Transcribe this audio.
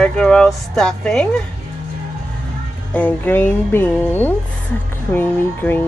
Burgero stuffing and green beans, creamy green